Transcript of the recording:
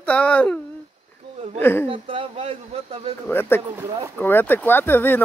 Con el fuego para atrás, va, y supuestamente Con este cuate sí, no.